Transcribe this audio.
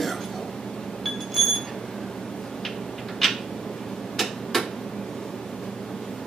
Yeah.